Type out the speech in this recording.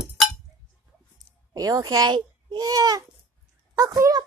Are you okay? Yeah. I'll clean up.